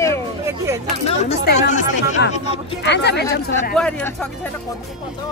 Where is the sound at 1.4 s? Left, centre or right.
Left.